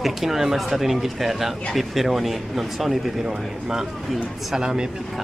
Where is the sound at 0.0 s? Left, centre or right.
Centre.